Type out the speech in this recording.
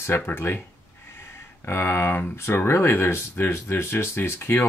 Separately. So really, there's just these keel